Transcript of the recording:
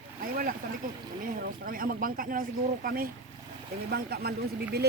Ay wala, sabi ko, kami, Rosa kami, magbangka na lang siguro kami. Eh, may bangka man doon si Bibili.